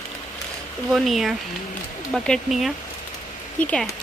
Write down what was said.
वो नहीं है, बकेट नहीं है, ठीक है।